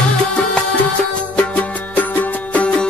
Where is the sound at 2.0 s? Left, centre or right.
Left.